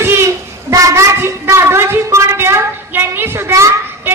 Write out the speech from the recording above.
दादाजी कोंडदेव यांनी सुद्धा.